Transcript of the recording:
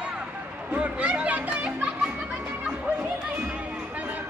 और मैं तो एक बात आपको बताना भूल ही गई।